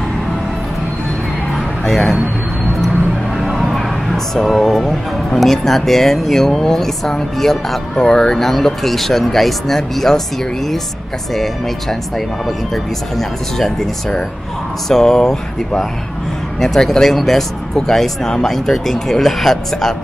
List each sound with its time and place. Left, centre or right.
1.9 s speech: centre
3.3 s speech: centre
11.3 s speech: centre
14.9 s speech: centre